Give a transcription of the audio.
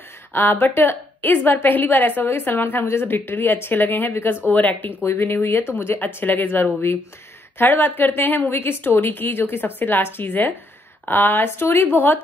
But इस बार पहली बार ऐसा हुआ कि सलमान खान मुझे लिटरली अच्छे लगे हैं, because over acting कोई भी नहीं हुई है, तो मुझे अच्छे लगे इस बार वो भी। थर्ड बात करते हैं मूवी की स्टोरी की, जो कि सबसे लास्ट चीज है। स्टोरी बहुत